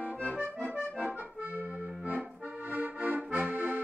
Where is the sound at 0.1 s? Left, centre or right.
Right.